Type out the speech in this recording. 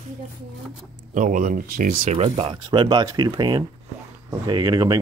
Peter Pan. Oh, well then it needs to say Red Box. Red Box Peter Pan? Yeah. Okay, you're going to go make